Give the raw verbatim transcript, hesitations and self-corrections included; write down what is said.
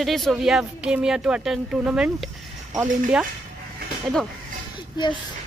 So we have came here to attend tournament All India. তাই তো? Yes.